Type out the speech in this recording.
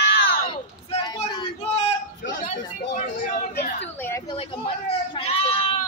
Say, what do we want? Justice for Leona. It's too late. I feel like a month trying to.